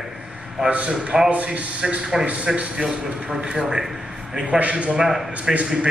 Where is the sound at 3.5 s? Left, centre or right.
Right.